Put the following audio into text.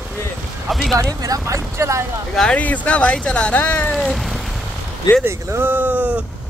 अभी गाड़ी मेरा भाई चलाएगा। गाड़ी इसका भाई चला रहा है, ये देख लो।